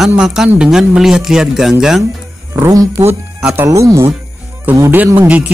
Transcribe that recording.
Makan dengan melihat-lihat ganggang, rumput atau lumut, kemudian menggigit.